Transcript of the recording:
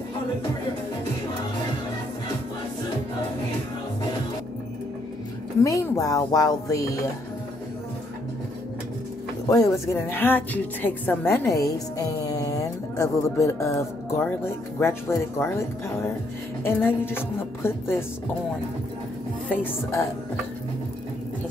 Meanwhile, while the oil is getting hot, you take some mayonnaise and a little bit of garlic, granulated garlic powder, and now you just want to put this on face up.